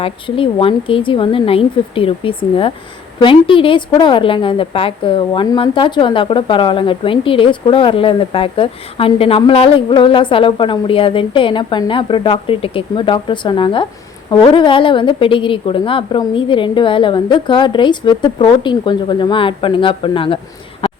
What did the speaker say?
Actually 1 kg வந்து 950 ருபீஸுங்க. 20 days கூட வரலங்க இந்த பேக்கு. 1 மந்தாச்சும் வந்தால் கூட பரவாயில்லைங்க, 20 டேஸ் கூட வரல இந்த பேக்கு. அண்டு நம்மளால் இவ்வளோலாம் செலவு பண்ண முடியாதுன்ட்டு என்ன பண்ணேன், அப்புறம் டாக்டர்கிட்ட கேட்கும்போது டாக்டர் சொன்னாங்க, ஒரு வேளை வந்து பெடிகிரி கொடுங்க, அப்புறம் மீதி 2 வேளை வந்து curd rice with protein கொஞ்சம் கொஞ்சமாக ஆட் பண்ணுங்க அப்படின்னாங்க.